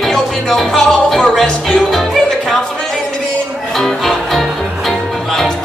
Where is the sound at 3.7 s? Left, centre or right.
Centre.